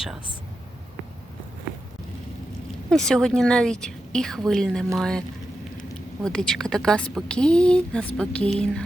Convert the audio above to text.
Час. І сьогодні навіть і хвиль немає. Водичка така спокійна, спокійна.